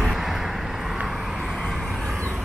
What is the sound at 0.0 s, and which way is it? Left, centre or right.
Vehicle, centre.